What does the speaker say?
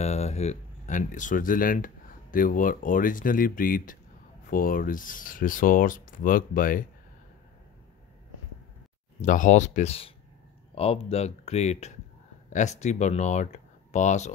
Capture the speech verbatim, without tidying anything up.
And Switzerland. They were originally bred for resource work by the hospice of the Great Saint Bernard Pass.